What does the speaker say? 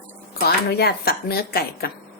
ขออนุญาตสับเนื้อไก่ก่อน